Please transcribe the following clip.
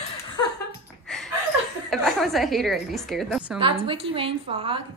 If I was a hater, I'd be scared though. So that's Wiki Rain Fog.